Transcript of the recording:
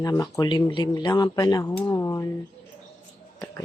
Na makulimlim lang ang panahon.